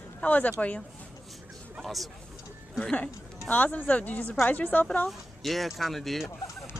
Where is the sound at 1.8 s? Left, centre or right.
Centre.